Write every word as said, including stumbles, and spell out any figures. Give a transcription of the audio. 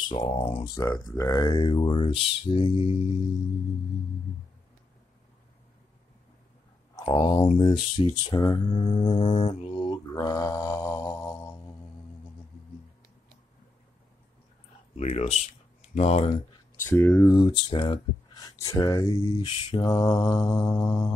Songs that they were singing on this eternal ground. Lead us not into temptation.